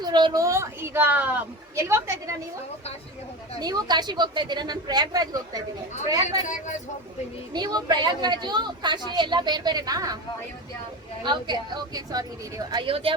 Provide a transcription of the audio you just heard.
ಇರೋರು ಈಗ ಎಲ್ಲಿ ಹೋಗ್ತಾ ಇದ್ದೀರಾ ನೀವು? ನೀವು ಕಾಶಿಗೆ ಹೋಗ್ತಾ ಇದ್ದೀರಾ, ನಾನು ಪ್ರಯಾಗ್ರಾಜ್ಗೆ ಹೋಗ್ತಾ ಇದ್ದೀನಿ. ಪ್ರಯಾಗ್ರಾಜ್, ನೀವು ಪ್ರಯಾಗ್ರಾಜು ಕಾಶಿ ಎಲ್ಲ ಬೇರೆ ಬೇರೆನಾ? ಓಕೆ, ಸಾರಿ, ಅಯೋಧ್ಯ.